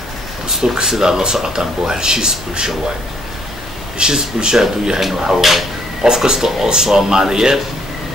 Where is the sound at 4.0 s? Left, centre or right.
Right.